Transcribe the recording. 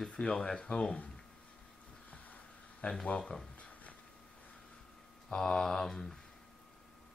To feel at home and welcomed.